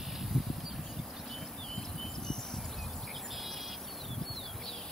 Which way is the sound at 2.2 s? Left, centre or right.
Centre.